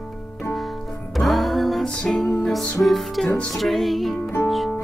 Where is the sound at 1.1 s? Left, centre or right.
Centre.